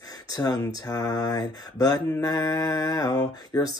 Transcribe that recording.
Tongue-tied, but now you're